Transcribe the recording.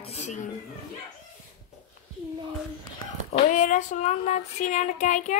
Zien. Nee. Wil je restaurant laten zien aan de kijker?